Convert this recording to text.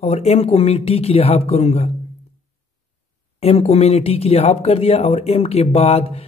और एम को मैं टी के लिए हाफ करूँगा। एम को मैंने टी के लिए हाफ कर दिया और एम के बाद।